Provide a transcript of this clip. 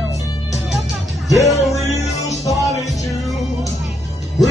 They're real starting to.